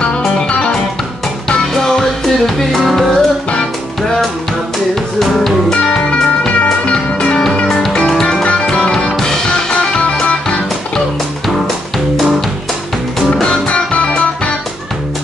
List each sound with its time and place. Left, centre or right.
0.4 s music: left
1.7 s music: centre
5.2 s music: centre
6.0 s music: left
8.1 s music: centre
11.4 s music: centre
13.3 s music: centre